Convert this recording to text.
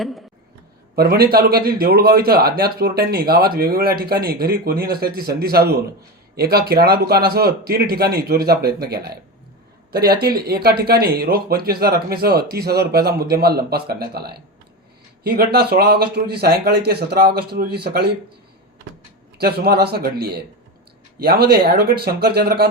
परभणी तालुक्यातील देऊळगाव इथं अज्ञात चोरट्यांनी गावात वेगवेगळ्या ठिकाणी घरी कोणी नसल्याची संधी साधून एका किराणा दुकानासह तीन ठिकाणी चोरीचा प्रयत्न केला आहे. तर यातील एका ठिकाणी रोख 25,000 रकमेसह 30,000 रुपयाचा मुद्देमाल लंपास करण्यात आला आहे. ही घटना 16 ऑगस्ट रोजी सायंकाळी ते 17 ऑगस्ट रोजी सकाळी च्या सुमारास घडली आहे. यामध्ये ॲडव्होकेट शंकर चंद्रकांत.